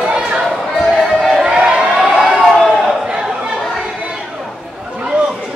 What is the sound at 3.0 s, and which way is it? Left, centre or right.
Chatter, centre.